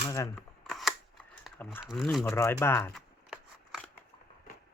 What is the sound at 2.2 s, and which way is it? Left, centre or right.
Speech, centre.